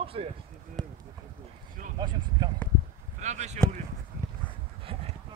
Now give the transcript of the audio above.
Dobrze jest. 8 przed bramą. Prawe się urywa.